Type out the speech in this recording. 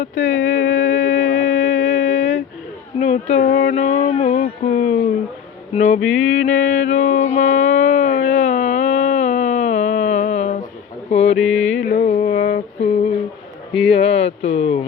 নূতন মুকুল নবীনের মায়া করিল আকুল হিয়া।